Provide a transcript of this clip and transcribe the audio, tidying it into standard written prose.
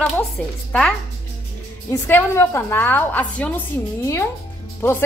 Pra vocês, tá? Inscreva no meu canal, aciona o sininho pra você.